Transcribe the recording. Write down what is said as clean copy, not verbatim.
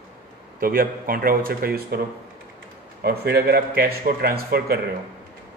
तो भी आप कॉन्ट्रा वाउचर का यूज़ करो। और फिर अगर आप कैश को ट्रांसफ़र कर रहे हो।